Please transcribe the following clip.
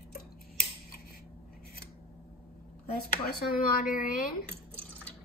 Let's pour some water in.